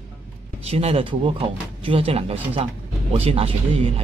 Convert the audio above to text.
现在的突破口就在这两条线上，我先拿水电仪来。